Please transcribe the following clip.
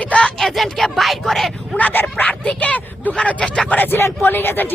এজেন্টকে বাইর করে উনাদের প্রার্থীকে ঢুকানোর চেষ্টা করেছিলেন পোলিং এজেন্ট।